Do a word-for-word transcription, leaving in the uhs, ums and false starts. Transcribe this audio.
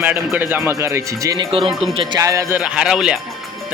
मॅडमकडे जमा करायची, जेणेकरून तुमच्या चाव्या जर हरवल्या.